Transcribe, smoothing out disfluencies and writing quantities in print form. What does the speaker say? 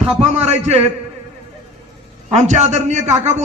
थापा मारायचे. आमचे आदरणीय काका.